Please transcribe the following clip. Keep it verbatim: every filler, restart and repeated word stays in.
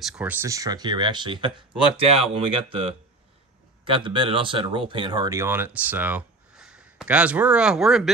Of course, this truck here, we actually lucked out when we got the got the bed. It also had a roll pan already on it. So, guys, we're uh, we're in business.